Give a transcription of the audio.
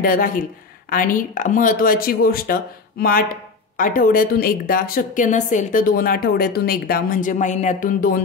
राहील. आणि महत्त्वाची गोष्ट, माठ आठवड्यातून एकदा, शक्य नसेल तर 2 आठवड्यातून एकदा, म्हणजे महिन्यातून 2.